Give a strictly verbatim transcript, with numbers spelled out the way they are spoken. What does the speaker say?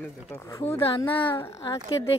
खुद आना, आके देख।